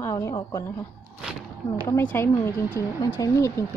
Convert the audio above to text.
เอานี่ออกก่อนนะคะ มันก็ไม่ใช้มือจริงๆ มันใช้มีดจริงๆ